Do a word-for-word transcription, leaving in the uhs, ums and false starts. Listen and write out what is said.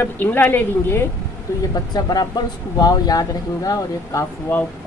जब इमला ले लेंगे तो ये बच्चा बराबर उसको वाव याद रहेगा और ये काफ वाव।